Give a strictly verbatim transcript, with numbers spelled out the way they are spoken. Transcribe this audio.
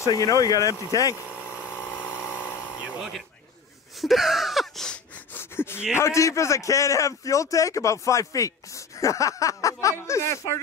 So you know you got an empty tank. Yeah, look it. Yeah. How deep is a Can-Am fuel tank? About five feet. Not even that far.